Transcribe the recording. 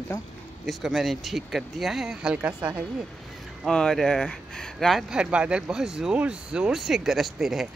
तो इसको मैंने ठीक कर दिया है, हल्का सा है ये। और रात भर बादल बहुत ज़ोर ज़ोर से गरजते रहे।